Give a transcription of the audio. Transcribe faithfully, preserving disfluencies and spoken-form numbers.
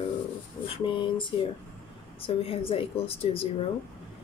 Which means here, so we have z equals to zero.